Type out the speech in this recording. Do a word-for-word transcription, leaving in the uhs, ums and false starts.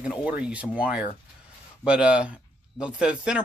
can order you some wire. But uh, the, the thinner